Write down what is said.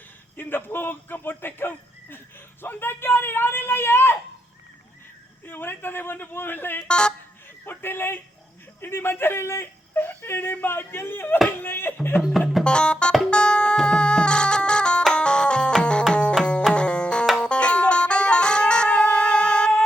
இந்த பூவுக்கும் பொட்டுக்கும் சொந்தக்காரி நான் இல்லையே. நீ உரைத்ததை கொண்டு பூவில்லை, பொட்டில்லை, இனி மஞ்சள் இல்லை, இனி மாங்கல்யம் இல்லை. என்னோட கைகளிலே.